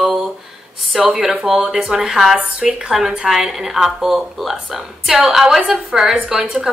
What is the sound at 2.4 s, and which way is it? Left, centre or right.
Speech, right.